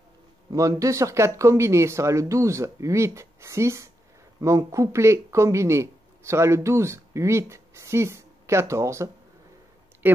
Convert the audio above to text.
Mon 2 sur 4 combiné sera le 12, 8, 6. Mon couplet combiné sera le 12, 8, 6, 14. Et